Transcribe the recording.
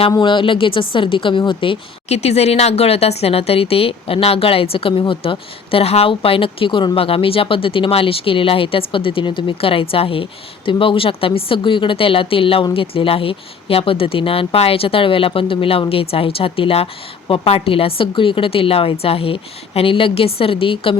त्यामुळं लगेचच सर्दी कमी होते. किती जरी नाक गळत असलं ना तरी ते नाक गळायचं कमी होतं. तर हा उपाय नक्की करून बघा. मी ज्या पद्धतीने मालिश केलेलं आहे त्याच पद्धतीने तुम्ही करायचं आहे. तुम्ही बघू शकता मी सगळीकडे त्याला तेल लावून घेतलेलं आहे या पद्धतीनं. आणि पायाच्या तळव्याला पण तुम्ही लावून घ्यायचं आहे, छातीला व पाठीला सगळीकडे तेल लावायचं आहे आणि लगेच सर्दी कमी.